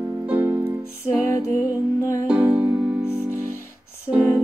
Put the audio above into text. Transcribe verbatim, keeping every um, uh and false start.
Sadness, sadness.